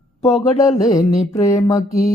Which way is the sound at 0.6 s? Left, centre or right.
Centre.